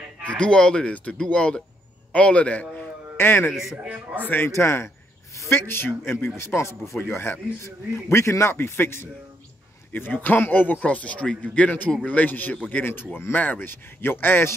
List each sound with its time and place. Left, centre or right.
0.3 s a man's voice: centre
3.2 s speech: left
3.8 s a man's voice: right
4.5 s a sound: left
5.6 s a man's voice: left
7.6 s a man's voice: left